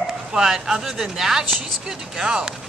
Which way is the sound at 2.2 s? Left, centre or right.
Right.